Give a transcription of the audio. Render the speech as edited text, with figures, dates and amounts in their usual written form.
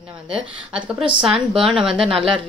வந்து அதுக்கப்புறம் சன் பேர்னை வந்து நல்லா